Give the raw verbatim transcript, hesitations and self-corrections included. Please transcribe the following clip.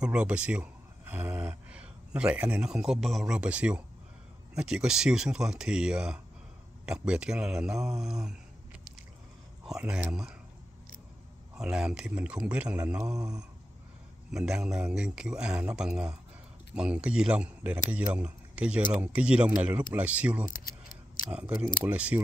Rubber seal à, nó rẻ này, nó không có rubber seal, nó chỉ có seal xuống thôi. Thì uh, đặc biệt cái là, là nó họ làm á, họ làm thì mình không biết rằng là nó, mình đang là nghiên cứu. À, nó bằng bằng cái di lông, đây là cái di lông này, cái di lông cái di lông này là lúc là seal luôn à, cái cũng là seal.